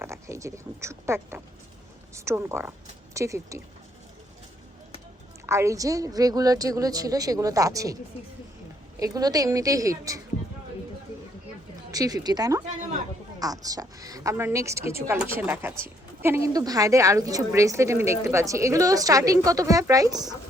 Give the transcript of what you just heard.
দেখাই যে দেখুন, ছোট্ট একটা স্টোন করা, 350। আর এই যে রেগুলার যেগুলো ছিল সেগুলো তো আছেই, এগুলো তো এমনিতেই হিট। 350, তাই না? আচ্ছা, আমরা নেক্সট কিছু কালেকশন দেখাচ্ছি। এখানে কিন্তু ভাইদের আরো কিছু ব্রেসলেট আমি দেখতে পাচ্ছি। এগুলো স্টার্টিং কত ভাইয়া প্রাইস?